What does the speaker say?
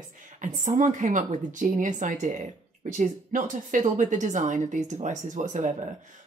And someone came up with a genius idea, which is not to fiddle with the design of these devices whatsoever,